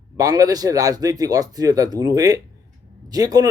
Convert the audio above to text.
বাংলাদেশের রাজনৈতিক অস্থিরতা দূর হয়ে যে কোনো